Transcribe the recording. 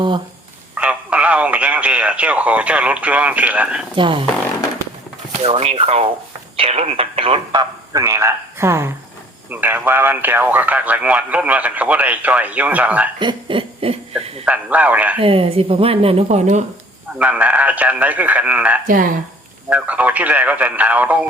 ครับ ลาวก็จังซี่อะ เที่ยวเข้าเที่ยวหลุดอยู่จังซี่ล่ะ จ้า เดี๋ยวนี้เขาเที่ยวรุ่นเป็นหลุดปั๊บอยู่นี่ล่ะ ค่ะ แต่ว่ามันเที่ยวคักๆ ละงวดรุ่นว่าซั่นก็บ่ได้จ้อยอยู่จังซั่นล่ะ เป็นตันลาวเนี่ย เออ สิประมาณนั้นเนาะพ่อเนาะ นั่นน่ะ อาจารย์ใดคือกันนะ จ้า แล้วเขาที่แรกก็ซั่นหาวต้อง